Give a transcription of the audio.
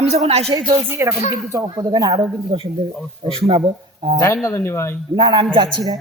আমি যখন আইসাই চলছি এরকম কিন্তু চমকপ্রদ গান আরো কিন্তু দর্শকদের শোনাবো। যাইন না জানি ভাই। না না, আমি যাচ্ছি না।